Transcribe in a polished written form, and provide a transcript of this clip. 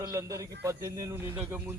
అందరికీ 18 ఏళ్ళు నిండక ముందు.